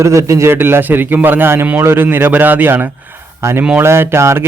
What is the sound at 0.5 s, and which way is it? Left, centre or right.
A man's voice, right.